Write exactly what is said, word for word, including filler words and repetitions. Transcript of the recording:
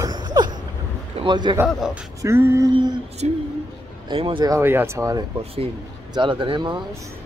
Hemos llegado. Sí, sí. Hemos llegado ya, chavales, por fin. Ya lo tenemos.